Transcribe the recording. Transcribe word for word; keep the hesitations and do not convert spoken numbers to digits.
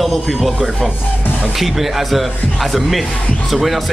More people I got it from. I'm keeping it as a as a myth. So when I say